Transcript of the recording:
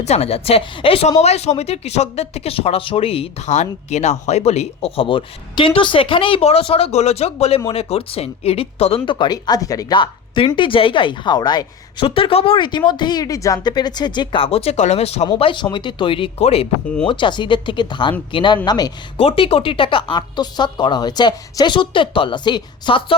জানা যাচ্ছে। এই সমবায় সমিতির কৃষকদের থেকে সরাসরি ধান কেনা হয় বলেই ও খবর। কিন্তু সেখানেই বড়সড় গোলযোগ বলে মনে করছেন ইডির তদন্তকারী আধিকারিকরা। তিনটি জায়গায় হাওড়ায়। সূত্রের খবর, ইতিমধ্যেই ইডি জানতে পেরেছে যে কাগজে কলমে সমবায় সমিতি তৈরি করে ভুয়ো চাষিদের থেকে ধান কেনার নামে কোটি কোটি টাকা আত্মসাৎ করা হয়েছে। সেই সূত্রের তল্লাশি। 700।